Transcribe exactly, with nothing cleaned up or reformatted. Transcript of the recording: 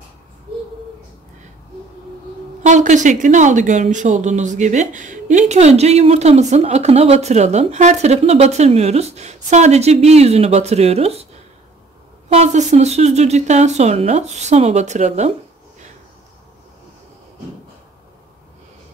Halka şeklini aldı görmüş olduğunuz gibi. İlk önce yumurtamızın akına batıralım. Her tarafını batırmıyoruz. Sadece bir yüzünü batırıyoruz. Fazlasını süzdürdükten sonra susama batıralım.